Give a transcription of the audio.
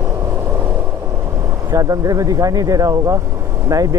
शायद अंधेरे में दिखाई नहीं दे रहा होगा, मैं ही।